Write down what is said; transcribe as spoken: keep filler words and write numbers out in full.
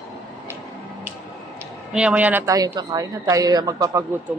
Maya-maya na tayo kakain na tayo magpapagutom.